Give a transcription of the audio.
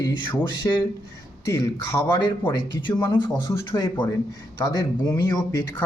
সর্ষের তেল খাবারের পরে কিছু মানুষ অসুস্থ হয়ে পড়েন, তাদের বমি ও পেট।